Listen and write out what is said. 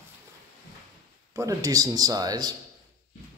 But a decent size.